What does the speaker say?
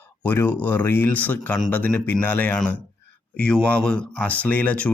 ഒരു റീൽസ് കണ്ടതിന് പിന്നാലെയാണ് യുവാവ് അശ്ലീല.